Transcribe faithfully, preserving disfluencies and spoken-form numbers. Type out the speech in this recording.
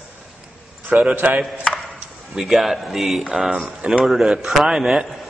Prototype. We got the, um, in order to prime it,